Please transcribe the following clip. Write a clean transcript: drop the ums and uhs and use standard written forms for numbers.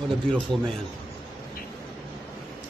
What a beautiful man.